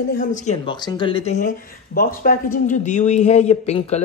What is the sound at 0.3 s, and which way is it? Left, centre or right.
A man's voice, left.